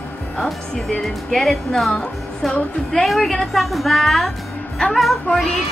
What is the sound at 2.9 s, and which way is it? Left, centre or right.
Speech, centre.